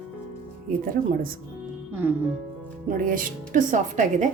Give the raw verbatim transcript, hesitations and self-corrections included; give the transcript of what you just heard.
ಈ ಥರ ಮಡಿಸ್ಬೋದು. ಹ್ಞೂ ಹ್ಞೂ ನೋಡಿ, ಎಷ್ಟು ಸಾಫ್ಟಾಗಿದೆ.